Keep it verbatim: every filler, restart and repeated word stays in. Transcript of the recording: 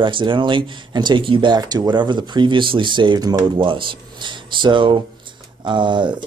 Accidentally and take you back to whatever the previously saved mode was. So uh,